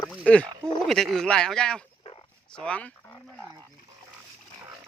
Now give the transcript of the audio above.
เออโอ้มีแต่อึ่งหลายเอายายเอา สอง